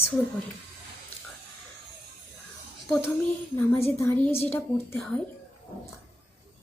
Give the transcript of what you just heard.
শুরু করি। প্রথমে নামাজে দাঁড়িয়ে যেটা পড়তে হয়।